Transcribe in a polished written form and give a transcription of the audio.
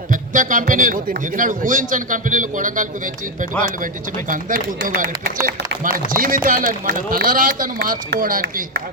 పెద్ద కంపెనీలు, ఎన్నడూ ఊహించని కంపెనీలు కొడంగల్కు తెచ్చి పెట్టుబడులు పెట్టించి మీకు అందరికీ ఉద్యోగాలు ఇప్పించి మన జీవితాలను, మన తలరాతను మార్చుకోవడానికి.